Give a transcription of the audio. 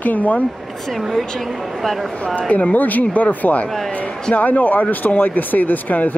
One? It's an emerging butterfly. An emerging butterfly. Right. Now, I know artists don't like to say this kind of thing.